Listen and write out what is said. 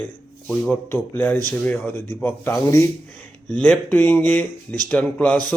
পরিবর্ত player হিসেবে হয়তো Dipak tangri, left উইংয়ে Liston Colaco.